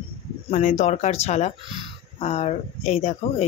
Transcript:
মানে দরকার ছাড়া। আর এই দেখো।